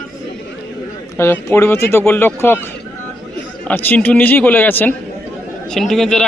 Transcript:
আচ্ছা, পরিবর্তিত গোলরক্ষক আর চিন্টু নিজেই গোলে গেছেন। চিন্টু কিন্তু।